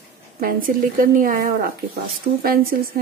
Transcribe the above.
Pencil लेकर नहीं आया और आपके पास 2 पेंसिल्स हैं।